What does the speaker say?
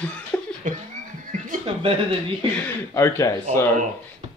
I'm better than you. Okay, so.